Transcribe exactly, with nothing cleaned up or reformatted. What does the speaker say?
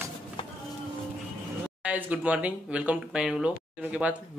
Guys, good morning, welcome to my vlog. दिनों के बाद।